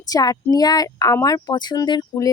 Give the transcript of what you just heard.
চাটনি আর আমার পছন্দের কুলের।